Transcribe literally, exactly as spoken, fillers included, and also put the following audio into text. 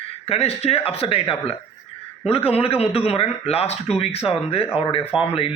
கனிஷ்டு upset ஆகிட்டாப்புல. முழுக்க முழுக்க Muthukumaran last two வீக்ஸாக வந்து அவருடைய ஃபார்மில்.